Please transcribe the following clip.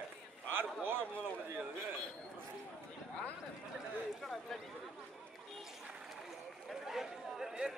மாடு போக ஒன்றும் செய்யாது.